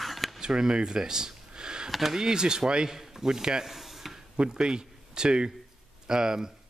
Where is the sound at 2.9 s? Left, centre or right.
Centre.